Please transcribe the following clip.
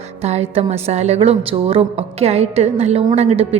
താഴത്തെ മസാലകളും ചോറും ഒക്കെ ആയിട്ട് നല്ലോണം അങ്ങോട്ട്.